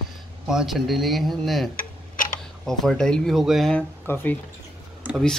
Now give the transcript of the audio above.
5 अंडे लिए हैं इन्हें और फर्टाइल भी हो गए हैं काफ़ी। अभी।